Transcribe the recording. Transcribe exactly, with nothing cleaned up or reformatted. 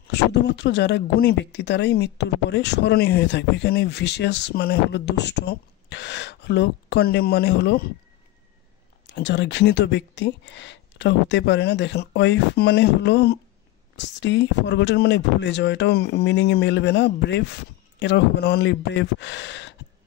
শুধুমাত্র যারা গুণী ব্যক্তি তারাই মৃত্যুর পরে স্মরণীয় হয়ে থাকবে। এখানে ভিশিয়াস মানে হলো দুষ্ট হলো, কন্ডেম মানে হলো যারা ঘৃণিত ব্যক্তি, এটা হতে পারে না। দেখেন, ওয়াইফ মানে হলো স্ত্রী, ফরগটেন মানে ভুলে যাওয়া, এটাও মিনিংয়ে মেলবে না। ব্রেভ এটাও হবে না, অনলি ব্রেভ।